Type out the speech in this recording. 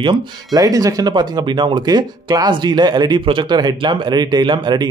Lighting section பார்த்தீங்க அப்படின்னா உங்களுக்கு கிளாஸ் டியில் LED projector headlamp, LED tail lamp, LED.